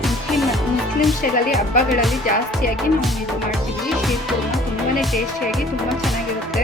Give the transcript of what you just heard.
Muslim ಸ್ಟೈಲಲ್ಲಿ ಹಬ್ಬಗಳಲ್ಲಿ ಜಾಸ್ತಿಯಾಗಿ ನಾವು ಇದು ಮಾಡ್ತೀವಿ. ಶೀರ್ ಕುರ್ಮ ತುಂಬಾ ಟೇಸ್ಟಿಯಾಗಿ ತುಂಬ ಚೆನ್ನಾಗಿರುತ್ತೆ.